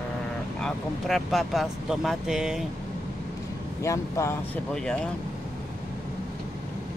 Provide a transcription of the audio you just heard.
A comprar papas, tomate, yampa, cebolla.